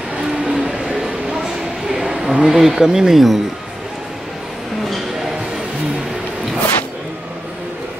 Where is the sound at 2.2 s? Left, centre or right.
Centre.